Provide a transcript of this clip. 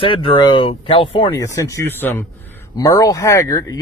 Cedro, California sent you some Merle Haggard.